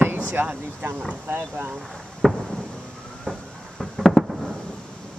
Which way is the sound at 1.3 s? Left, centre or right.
Right.